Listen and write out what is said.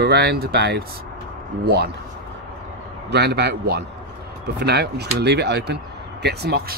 Around about 1. Round about 1. But for now, I'm just going to leave it open, get some oxygen.